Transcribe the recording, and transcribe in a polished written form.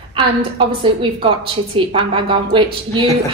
And obviously we've got Chitty Bang Bang On, which you